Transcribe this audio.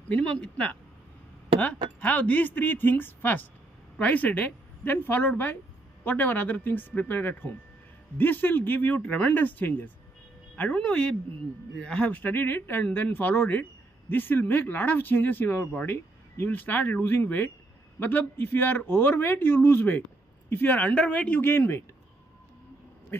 Minimum itna. Have these three things first, twice a day, then followed by whatever other things prepared at home. This will give you tremendous changes. I don't know, I have studied it and then followed it. This will make a lot of changes in our body. You will start losing weight. Matlab, if you are overweight, you lose weight. If you are underweight, you gain weight.